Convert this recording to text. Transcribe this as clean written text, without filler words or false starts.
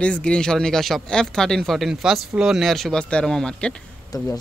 Green Swarnika shop, F13 14, first floor, near Subhash Teroma market. তো।